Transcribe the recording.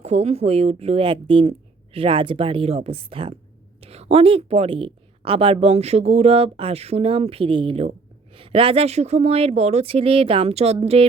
রকম হয়ে উঠল একদিন রাজবাড়ির অবস্থা। অনেক পরে আবার বংশগৌরব আর সুনাম ফিরে এলো। রাজা সুখময়ের বড় ছেলে রামচন্দ্রের।